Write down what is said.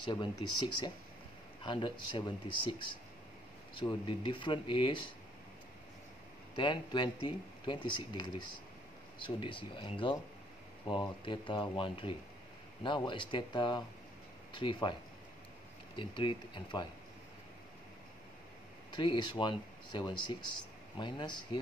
76, yeah, 176. So the difference is 10, 20, 26 degrees. So this is your angle for theta 13. Now what is theta 35? Then 3 and 5. 3 is 176 minus here.